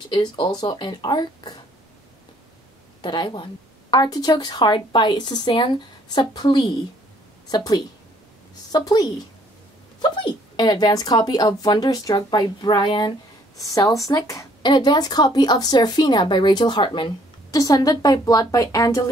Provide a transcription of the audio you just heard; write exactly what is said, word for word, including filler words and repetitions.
Is also an ARC that I won. Artichoke's Heart by Suzanne Supplee. Supplee. Supplee. Supplee. An advanced copy of Wonderstruck by Brian Selznick. An advanced copy of Serafina by Rachel Hartman. Descended by Blood by Angela.